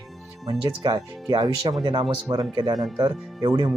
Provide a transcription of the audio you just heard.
म्हणजेच काय की आयुष्यामध्ये नामस्मरण केल्यानंतर एवढी.